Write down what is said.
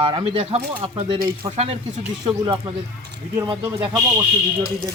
আর আমি দেখাবো আপনাদের এই শ্মশানের কিছু দৃশ্যগুলো আপনাদের ভিডিওর মাধ্যমে দেখাবো। অবশ্যই ভিডিওটি।